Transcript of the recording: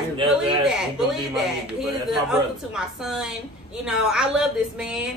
Believe that. Believe that. He's the uncle to my son. You know, I love this man.